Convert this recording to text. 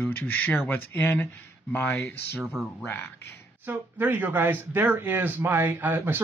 To share what's in my server rack. So there you go, guys. There is my